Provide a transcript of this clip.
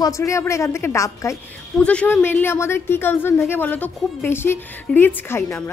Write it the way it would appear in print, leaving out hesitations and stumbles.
বছরই আমরা এখান থেকে ডাব খাই। পুজোর সময় মেনলি আমাদের কী কনসার্ন থাকে বলো তো, খুব বেশি রিচ খাই না আমরা।